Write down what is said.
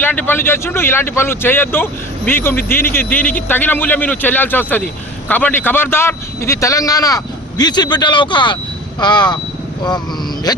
ఇలాంటి పనులు చేసిండు, ఇలాంటి పనులు చేయొద్దు. మీకు దీనికి తగిన మూల్యం మీరు చెల్లాల్సి వస్తుంది. కాబట్టి ఖబర్దార్, ఇది తెలంగాణ బీసీ బిడ్డల ఒక.